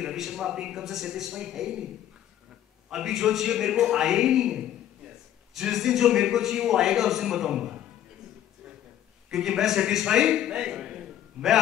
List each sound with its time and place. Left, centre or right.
0.0 s a man's voice: centre
2.9 s a man's voice: centre
9.3 s a man's voice: centre